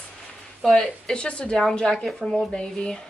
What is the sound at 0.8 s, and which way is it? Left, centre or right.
Speech, centre.